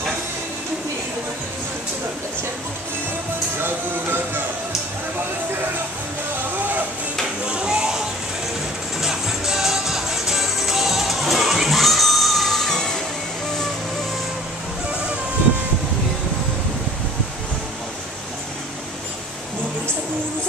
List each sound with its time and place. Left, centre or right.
3.6 s music: right
7.4 s a sound: centre
9.0 s music: centre